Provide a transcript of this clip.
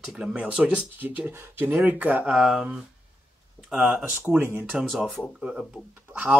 Particular male. So just generic schooling in terms of how.